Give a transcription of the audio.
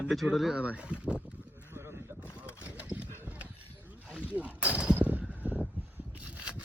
രണ്ട് ചൂടല് അതെ.